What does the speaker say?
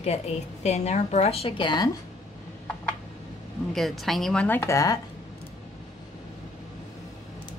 Get a thinner brush again. And get a tiny one like that.